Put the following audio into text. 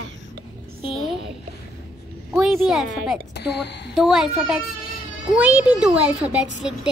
ए, कोई भी अल्फ़ाबेट्स, दो अल्फ़ाबेट्स, कोई भी दो अल्फ़ाबेट्स लिख दे।